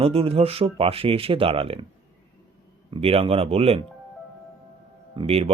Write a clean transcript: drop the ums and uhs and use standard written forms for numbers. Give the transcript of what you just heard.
দুর্ধর্ষ পাশে এসে দাঁড়ালেন। বীরাঙ্গনা বললেন, বীরবর।